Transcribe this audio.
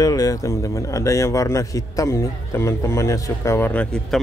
Ya teman-teman, ada yang warna hitam nih, teman-teman yang suka warna hitam.